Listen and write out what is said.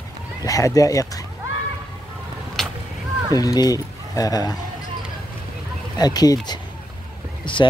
الحدائق اللي أكيد.